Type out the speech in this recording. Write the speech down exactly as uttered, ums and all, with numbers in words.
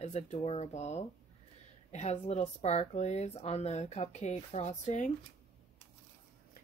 Is adorable. It has little sparklies on the cupcake frosting.